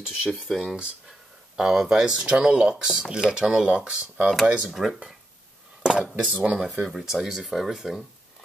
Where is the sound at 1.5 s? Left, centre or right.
Centre.